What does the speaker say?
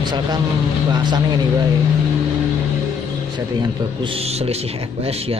Misalkan bahasannya ini baik, settingan bagus, selisih FPS ya.